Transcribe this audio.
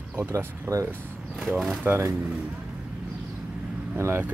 Otras redes que van a estar en la descripción.